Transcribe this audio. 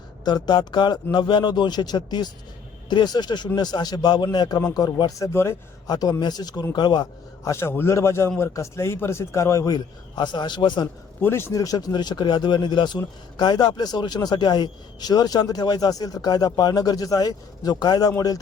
तर तात्काळ 99236 630652 या क्रमांकावर व्हॉट्सॲपद्वारे अथवा मेसेज करून कळवा. अशा हुल्लडबाजांवर कसल्याही परिस्थितीत कारवाई होईल, असं आश्वासन पोलीस निरीक्षक चंद्रशेखर यादव यांनी दिलं असून कायदा आपल्या संरक्षणासाठी आहे. शहर शांत ठेवायचं असेल तर कायदा पाळणं गरजेचं आहे. जो कायदा मोडेल.